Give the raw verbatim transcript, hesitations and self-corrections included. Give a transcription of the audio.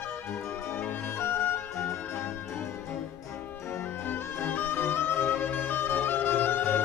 (no speech)